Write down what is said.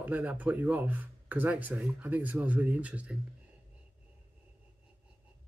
Let that put you off, because actually I think it smells really interesting.